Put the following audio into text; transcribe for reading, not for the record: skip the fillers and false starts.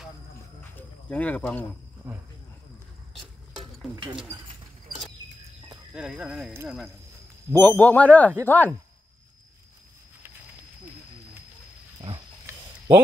ยังนี่กระป๋อง ได้เลย ได้เลย ได้เลย บวกมาเด้อ ทิศทอน